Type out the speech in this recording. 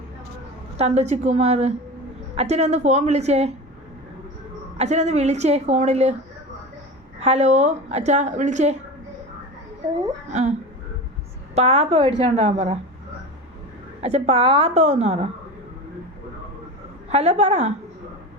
തന്തച്ചി Kumar അച്ഛനൊന്ന് phone വിളിച്ചേ. അച്ഛനൊന്ന് വിളിച്ചേ ഫോണിൽ. ഹലോ അച്ഛാ വിളിച്ചേ. ആ പാപ്പ മേടിച്ചോണ്ടാ പറ. അച്ഛൻ പാപ്പ ഒന്ന് പറ. ഹലോ പറ.